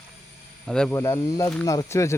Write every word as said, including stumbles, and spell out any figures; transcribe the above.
അതേപോലെ എല്ലാതും നിറച്ച് വെച്ചിട്ടുണ്ട്.